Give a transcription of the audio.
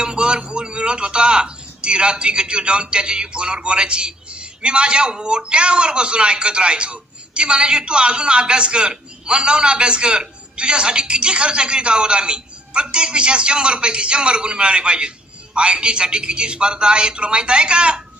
100 गुण मिळत होता. ती रात्री गच्चीवर जाऊन त्याच्याशी फोनवर बोलायची. मी माझ्या ओट्यावर बसून ऐकत राहायचो. ती म्हणायची, तू अजून अभ्यास कर, मन लावून अभ्यास कर, तुझ्यासाठी किती खर्च करीत आहोत आम्ही. प्रत्येक विषयात 100 पैकी 100 गुण मिळाले पाहिजेत. IT साठी किती स्पर्धा आहे तुला माहित आहे का?